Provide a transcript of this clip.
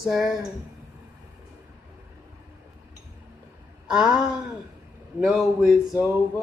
Sad. I know it's over.